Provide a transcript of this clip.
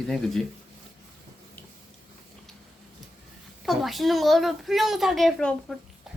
네, 그지? 더 맛있는 거를 풀영상에서.